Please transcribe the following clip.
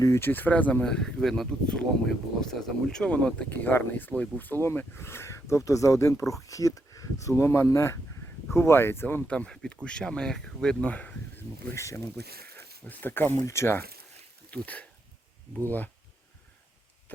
Фрезами, видно, тут соломою було все замульчовано, такий гарний слой був соломи. Тобто за один прохід солома не ховається. Вон там під кущами, як видно, візьму ближче, мабуть, ось така мульча тут була.